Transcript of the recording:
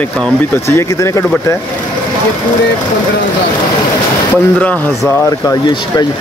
काम भी तो चाहिए। कितने का दुपट्टा है? ये पूरे 15,000। 15,000 का ये।